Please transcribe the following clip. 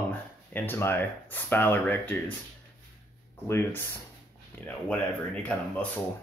Into my spinal erectors, glutes, you know, whatever, any kind of muscle.